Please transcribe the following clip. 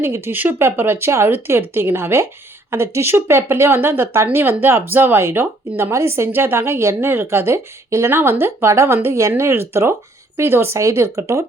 நீங்கள் tissue paper வச்சு அழுத்தி எடுத்தீங்கன்னாவே அந்த டிஷ்யூ பேப்பர்லேயே வந்து அந்த தண்ணி வந்து அப்சர்வ் ஆகிடும். இந்த மாதிரி செஞ்சால் தாங்க எண்ணெய் இழுக்காது. இல்லைனா வந்து வடை வந்து எண்ணெய் இழுத்துரும். இப்போ இது ஒரு சைடு இருக்கட்டும்.